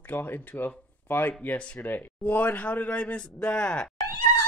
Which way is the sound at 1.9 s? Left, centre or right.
Left.